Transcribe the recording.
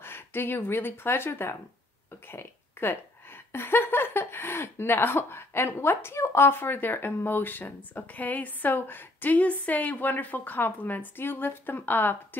Do you really pleasure them? Okay, good. Now, and what do you offer their emotions? Okay, so do you say wonderful compliments? Do you lift them up?